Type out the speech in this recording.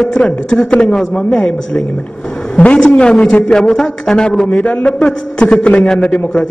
Trend፣ ትክክለኛው አዝማሚያ አይመስለኝም። በየትኛውም የኢትዮጵያ ቦታ ቀና ብሎ መሄድ አለበት። ትክክለኛና ዴሞክራቲክ።